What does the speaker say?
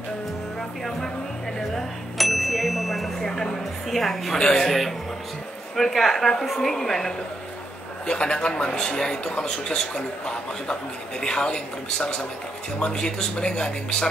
Raffi Ahmad nih adalah manusia yang memanusiakan manusia gitu. Manusia yang memanusia. Menurut Kak Raffi sendiri gimana tuh? Ya kadang kan manusia itu kalau sukses suka lupa. Maksud aku gini, dari hal yang terbesar sampai yang terkecil, manusia itu sebenarnya nggak ada yang besar.